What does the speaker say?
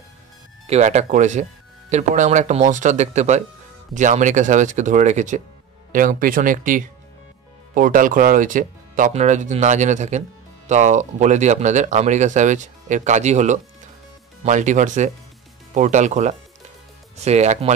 কেউ অ্যাটাক করেছে। এরপরে আমরা একটা মনস্টার দেখতে পাই যে আমেরিকা স্যাভেজকে ধরে রেখেছে এবং পেছনে একটি পোর্টাল খোলা রয়েছে। তো আপনারা যদি না জেনে থাকেন তো বলে দিই আপনাদের, আমেরিকা স্যাভেজ এর কাজই হলো মাল্টিভার্সে পোর্টাল খোলা। সে এক।